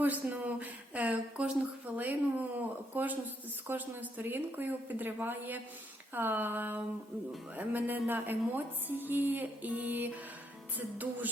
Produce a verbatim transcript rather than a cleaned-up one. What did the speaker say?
Кожну, е, кожну хвилину, кожну, з кожною сторінкою підриває а, мене на емоції, і це дуже.